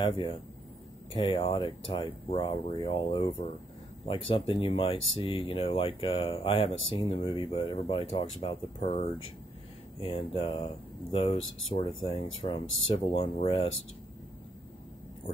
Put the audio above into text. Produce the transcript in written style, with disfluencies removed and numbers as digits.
Have you. Chaotic type robbery all over. Like something you might see, you know, like I haven't seen the movie, but everybody talks about The Purge and those sort of things from civil unrest or